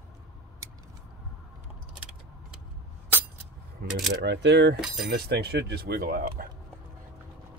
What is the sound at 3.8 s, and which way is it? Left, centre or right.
Speech, right.